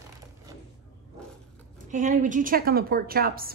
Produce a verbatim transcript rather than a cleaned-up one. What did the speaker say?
Hey, honey, would you check on the pork chops?